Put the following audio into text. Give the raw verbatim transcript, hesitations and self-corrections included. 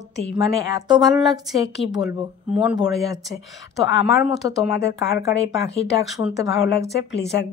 সত্যি মানে এত ভালো লাগছে কি বলবো, মন ভরে যাচ্ছে। তো আমার মতো তোমাদের কার কার এই পাখির ডাক শুনতে ভালো লাগছে প্লিজ।